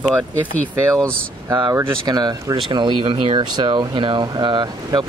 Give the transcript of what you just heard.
But if he fails, we're just gonna leave him here. So, you know, no.